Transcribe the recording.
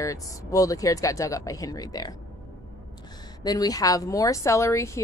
Well, the carrots got dug up by Henry there. Then we have more celery here.